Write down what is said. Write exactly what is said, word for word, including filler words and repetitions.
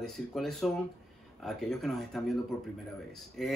Decir cuáles son a aquellos que nos están viendo por primera vez.